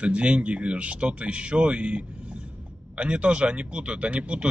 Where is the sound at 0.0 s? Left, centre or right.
Right.